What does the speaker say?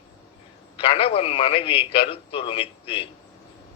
கணவன் மனைவி கருத்தொருமித்து.